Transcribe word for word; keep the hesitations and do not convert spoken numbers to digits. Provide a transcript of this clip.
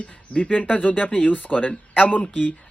ভিপিএনটা যদি আপনি ইউজ করেন, এমনকি।